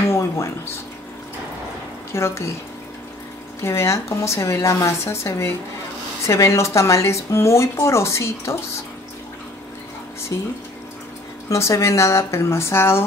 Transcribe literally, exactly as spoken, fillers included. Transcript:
Muy buenos. Quiero que, que vean cómo se ve la masa. Se ve, se ven los tamales muy porositos, ¿sí? No se ve nada apelmazado.